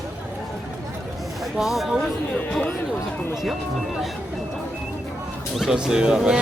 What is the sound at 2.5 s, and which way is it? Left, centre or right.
Speech, centre.